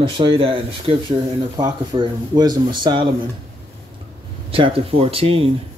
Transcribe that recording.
I'll show you that in the scripture in the Apocrypha in Wisdom of Solomon, chapter 14.